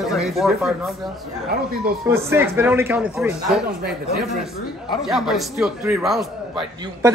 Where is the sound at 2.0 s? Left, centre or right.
Centre.